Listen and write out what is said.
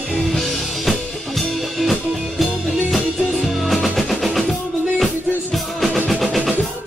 Don't believe me, just watch. Don't believe me, just watch.